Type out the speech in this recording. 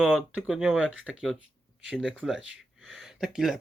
Tygodniowo jakiś taki odcinek wleci. Taki lepszy.